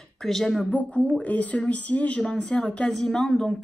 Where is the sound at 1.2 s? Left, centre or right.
Left.